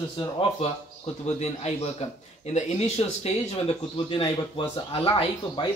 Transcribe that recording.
Of Qutbuddin Aibak. In the initial stage, when the Qutbuddin Aibak was alive, by